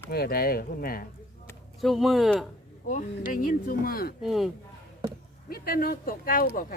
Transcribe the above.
เมื่อใดเหรอคุณแม่ ซุมือ โอ้ได้ยินซุมือ อืม มีแต่นกตัวเก่าบ่ค่ะ